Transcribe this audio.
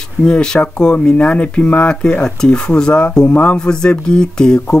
Menyesha ko Minani Epimaque atifuza ku mpamvu ze bwite ko.